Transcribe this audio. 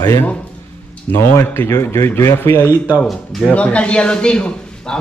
Vaya. No, es que yo ya fui ahí, Tavo. Yo ya fui. No, aquel día los dijo.